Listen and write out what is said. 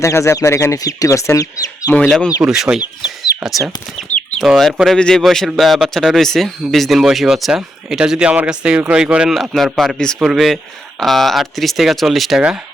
দেখা যায় আপনার এখানে 50% মহিলা এবং পুরুষ হয়। আচ্ছা, তো এরপরে যে বয়সের বাচ্চাটা রয়েছে 20 দিন বয়সী বাচ্চা, এটা যদি আমার কাছ থেকে ক্রয় করেন আপনার পার পিস পড়বে 38 থেকে 40 টাকা।